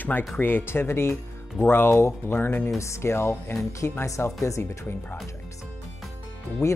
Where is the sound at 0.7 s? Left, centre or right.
Left.